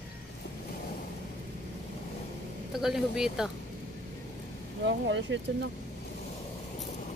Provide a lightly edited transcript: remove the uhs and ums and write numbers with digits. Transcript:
Tagal ni Hubita. Wala akong alas 7 na.